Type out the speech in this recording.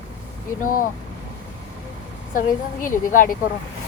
सगळेजण गेली होती गाडी करून.